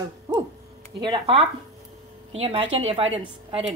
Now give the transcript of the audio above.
Ooh, you hear that pop? Can you imagine if I didn't